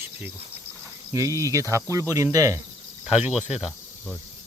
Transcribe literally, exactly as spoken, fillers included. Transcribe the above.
이거 이게, 이게 다 꿀벌인데 다 죽었어요, 다. 이거.